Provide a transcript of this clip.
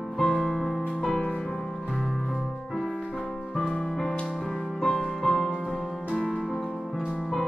(no speech)